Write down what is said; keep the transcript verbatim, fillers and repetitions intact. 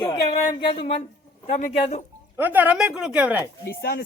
શું કહેવાય એમ કહેતું મન તમે કહેતું. તો રમેકડું કેવરાય. ડીસાનું.